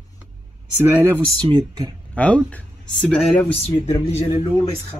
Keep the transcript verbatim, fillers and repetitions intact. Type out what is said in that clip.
سبعة آلاف وستمية درهم. عاود. سبعة آلاف وستمية درهم، اللي جا الأول الله يسخر.